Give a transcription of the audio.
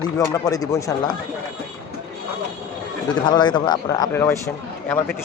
Review আমরা পরে দিব ইনশাল্লাহ। যদি ভালো লাগে তবে আপনারাও আসেন। আমার পেটি।